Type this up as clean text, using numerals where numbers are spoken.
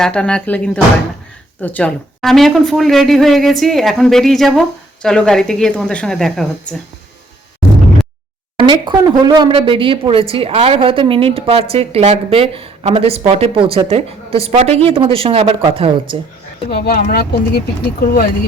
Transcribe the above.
চাটা না খেলে কিন্তু হয় না। তো চলো, আমি এখন ফুল রেডি হয়ে গেছি, এখন বেরিয়ে যাব। চলো গাড়িতে গিয়ে তোমাদের সঙ্গে দেখা হচ্ছে। অনেকক্ষণ হলো আমরা বেরিয়ে পড়েছি, আর হয়তো মিনিট 5 লাগবে আমাদের স্পটে পৌঁছাতে। তো স্পটে গিয়ে তোমাদের সঙ্গে আবার কথা হচ্ছে। বাবা, আমরা কোন দিকে পিকনিক করবো আর এদিকে।